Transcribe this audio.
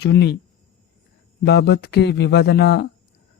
જૂની બાબત કે વિવાદના.